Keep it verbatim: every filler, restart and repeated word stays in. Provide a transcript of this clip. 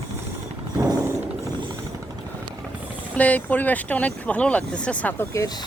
এই পরিবেশটা অনেক ভালো লাগতেছে ছাতকের।